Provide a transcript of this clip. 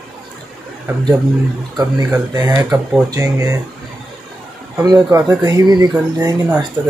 अब जब कब निकलते हैं, कब पहुँचेंगे। हमने कहा था कहीं भी निकल जाएंगे नाश्ता।